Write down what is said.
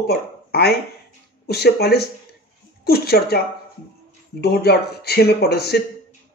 पर आए उससे पहले कुछ चर्चा 2006 में प्रदर्शित।